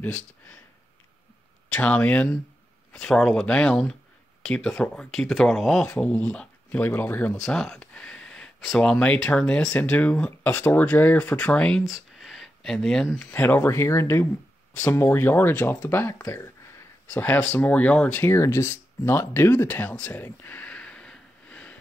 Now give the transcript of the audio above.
Just chime in, throttle it down, keep the throttle off, we'll leave it over here on the side. So I may turn this into a storage area for trains and then head over here and do some more yardage off the back there. So have some more yards here and just not do the town setting.